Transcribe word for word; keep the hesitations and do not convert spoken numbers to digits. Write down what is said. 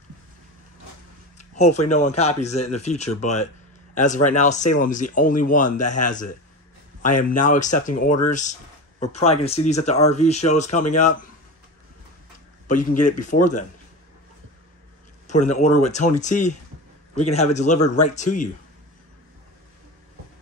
Hopefully no one copies it in the future, but as of right now, Salem is the only one that has it. I am now accepting orders. We're probably gonna see these at the R V shows coming up, but you can get it before then. Put in the order with Tony T. We can have it delivered right to you.